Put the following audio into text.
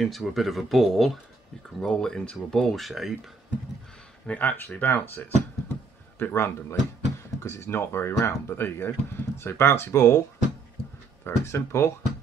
Into a bit of a ball, you can roll it into a ball shape and it actually bounces a bit randomly because it's not very round, but there you go. So bouncy ball, very simple.